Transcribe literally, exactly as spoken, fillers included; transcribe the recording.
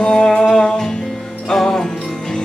Only.